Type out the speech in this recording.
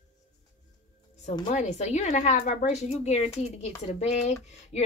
Some money. So you're in a high vibration. You guaranteed to get to the bag. You're